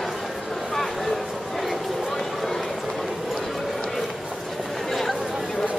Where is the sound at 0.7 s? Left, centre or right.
Centre.